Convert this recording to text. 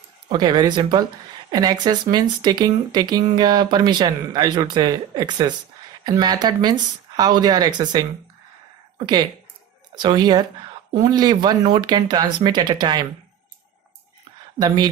Okay, very simple. And access means taking permission, I should say access. And method means how they are accessing. Okay, so here only one node can transmit at a time. The